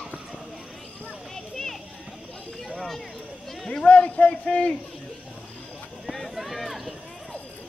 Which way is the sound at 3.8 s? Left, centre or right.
Left.